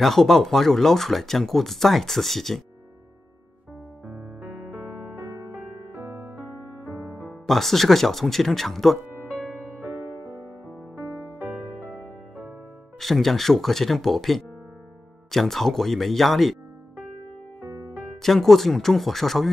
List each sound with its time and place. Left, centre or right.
0.0 s speech: centre
4.4 s music: right
7.4 s speech: centre
11.3 s music: right
13.0 s speech: centre
18.2 s speech: centre